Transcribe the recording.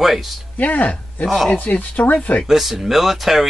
Waist. Yeah, it's terrific. Listen, military.